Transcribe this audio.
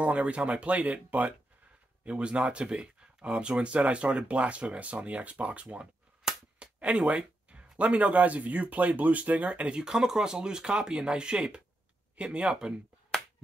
Every time I played it, but it was not to be. So instead I started Blasphemous on the Xbox One. Anyway, let me know, guys, if you've played Blue Stinger, and if you come across a loose copy in nice shape, hit me up and